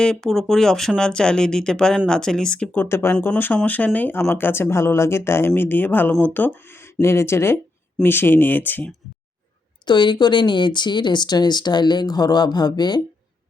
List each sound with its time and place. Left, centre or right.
0.0 s speech: centre
2.8 s speech: left
9.8 s speech: left